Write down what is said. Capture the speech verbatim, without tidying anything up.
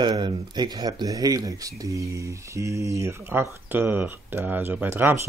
Ik heb de Helix die hier achter, daar zo bij het raam stond.